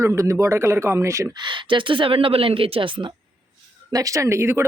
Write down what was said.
ఉంటుంది border colour combination. Just 799కి ఇచ్చేస్తున్నా. Next అండి, ఇది కూడా.